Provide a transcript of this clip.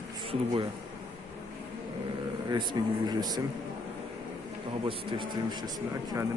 Sulu boya resmi gibi bir resim. Daha basitleştirilmiş resimler. Kendine.